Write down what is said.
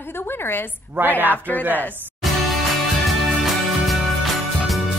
Who the winner is right after this.